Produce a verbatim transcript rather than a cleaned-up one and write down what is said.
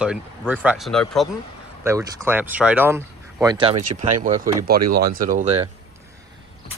So roof racks are no problem. They will just clamp straight on, won't damage your paintwork or your body lines at all there.